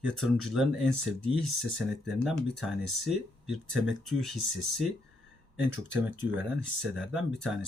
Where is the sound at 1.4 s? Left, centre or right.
Centre.